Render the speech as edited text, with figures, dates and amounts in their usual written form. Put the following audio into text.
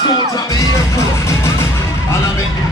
Suit and me Air Force. All of me.